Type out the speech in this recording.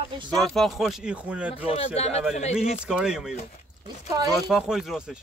زلفا خوش این خونه درست شده اولی. می هیچ کاره یومیرو. زلفا خوش درستش.